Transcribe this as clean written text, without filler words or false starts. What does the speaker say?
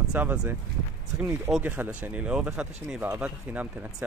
במצב הזה, צריכים לדאוג אחד לשני, לאהוב אחד את השני, ואהבת החינם תנצח.